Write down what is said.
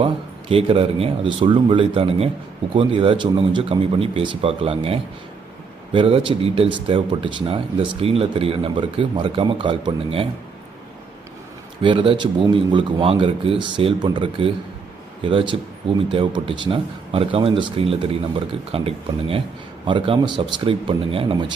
கேட்குறாருங்க. அது சொல்லும் விலை தானுங்க. உட்காந்து ஏதாச்சும் இன்னும் கொஞ்சம் கம்மி பண்ணி பேசி பார்க்கலாங்க. வேறு ஏதாச்சும் டீட்டெயில்ஸ் தேவைப்பட்டுச்சுன்னா இந்த ஸ்க்ரீனில் தெரிகிற நம்பருக்கு மறக்காமல் கால் பண்ணுங்கள். வேறு ஏதாச்சும் பூமி உங்களுக்கு வாங்குறதுக்கு, சேல் பண்ணுறதுக்கு ஏதாச்சும் பூமி தேவைப்பட்டுச்சுன்னா மறக்காமல் இந்த ஸ்க்ரீனில் தெரிகிற நம்பருக்கு கான்டாக்ட் பண்ணுங்கள். மறக்காமல் சப்ஸ்கிரைப் பண்ணுங்கள் நம்ம.